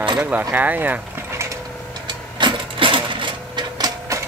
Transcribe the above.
Rất là khá nha.